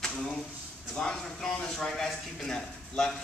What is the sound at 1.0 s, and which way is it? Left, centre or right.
A man's voice, centre.